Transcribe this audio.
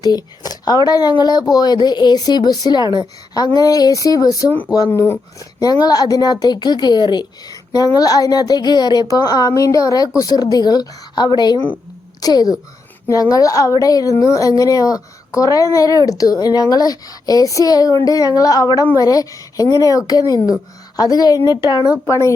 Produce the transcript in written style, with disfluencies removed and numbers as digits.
അവിടെ ഞങ്ങൾ പോയത് AC ബസ്സിലാണ്. അങ്ങനെ AC ബസ്സും വന്നു. ഞങ്ങൾ അതിനകത്തേക്ക് കയറി. ഞങ്ങൾ അതിനകത്തേക്ക് കയറിയപ്പോൾ ആമീന്റെ കുറേ കുസൃതികൾ അവിടെയും ചെയ്തു. ഞങ്ങൾ അവിടെ ഇരുന്നു എങ്ങനെയോ കുറേ നേരം എടുത്തു. ഞങ്ങൾ AC ആയതുകൊണ്ട് ഞങ്ങൾ അവിടം വരെ എങ്ങനെയൊക്കെ നിന്നു. അത് കഴിഞ്ഞിട്ടാണ് പണി.